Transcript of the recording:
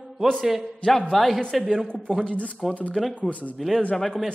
Você já vai receber um cupom de desconto do Gran Cursos, beleza? Já vai começar.